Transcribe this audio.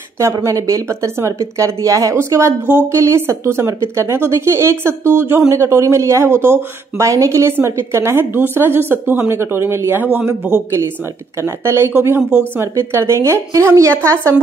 तो यहाँ पर मैंने बेल पत्थर समर्पित कर दिया है। उसके बाद भोग के लिए सत्तू समर्पित करना है। तो देखिए एक सत्तू जो हमने कटोरी में लिया है वो तो बायने के लिए समर्पित करना है, दूसरा जो सत्तू हमने कटोरी में लिया है वो हमें भोग के लिए समर्पित करना है। तलई को भी हम भोग समर्पित कर देंगे। फिर हम यथासंभव